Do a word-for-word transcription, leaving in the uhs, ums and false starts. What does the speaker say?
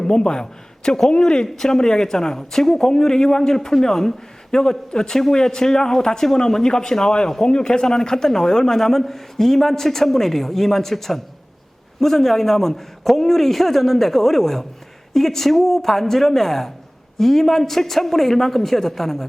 못 봐요. 저 곡률이 지난번에 이야기했잖아요. 지구 곡률이 이 왕지를 풀면 여기 지구의 질량하고 다 집어넣으면 이 값이 나와요. 곡률 계산하는 간단히 나와요. 얼마냐면 이만 칠천분의 일이에요. 이만 칠천. 무슨 이야기냐면 곡률이 휘어졌는데 그 어려워요. 이게 지구 반지름에 이만 칠천분의 일만큼 휘어졌다는 거예요.